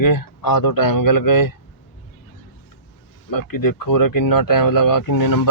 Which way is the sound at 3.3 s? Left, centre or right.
Left.